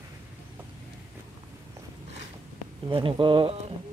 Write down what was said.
Good morning po.